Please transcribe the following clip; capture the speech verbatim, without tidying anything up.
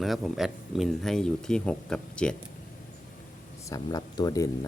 นะครับผมแอดมินให้อยู่ที่ หก กับ เจ็ด สำหรับตัวเด่น